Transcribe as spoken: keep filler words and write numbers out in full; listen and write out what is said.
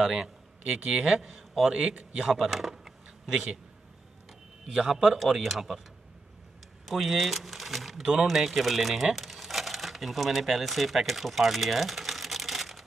रहे हैं। एक ये है और एक यहाँ पर है। देखिए यहाँ पर और यहाँ पर को ये दोनों नए केबल लेने हैं। इनको मैंने पहले से पैकेट को फाड़ लिया है।